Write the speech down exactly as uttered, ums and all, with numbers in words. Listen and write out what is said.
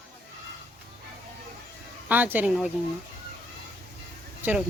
ஆ சரிங்கண்ணா, ஓகேங்கண்ணா. சரி, ஓகே.